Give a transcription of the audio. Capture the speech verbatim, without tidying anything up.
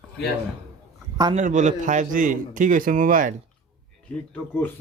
আনের বলে five G ঠিক হয়েছে মোবাইল। ঠিক তো করছি।